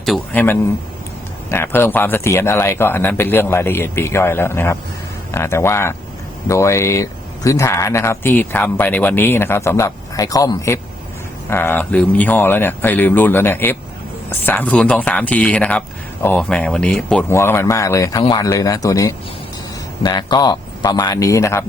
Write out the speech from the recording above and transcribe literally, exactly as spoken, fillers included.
จุให้มัน นะเพิ่มความเสถียรอะไรก็อันนั้นเป็นเรื่องรายละเอียดปลีกย่อยแล้วนะครับ แต่ว่า โดยพื้นฐานนะครับที่ทำไปในวันนี้นะครับสำหรับ ICOM F อ่าลืมยี่ห้อแล้วเนี่ยไอ้ลืมรุ่นแล้วเนี่ย F สามศูนย์สองสาม T นะครับ โอ้แหมวันนี้ปวดหัวกับมันมากเลยทั้งวันเลยนะตัวนี้ นะก็ประมาณนี้นะครับ